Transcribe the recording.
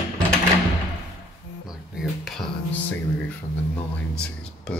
Magnier pan, seemingly from the 90s,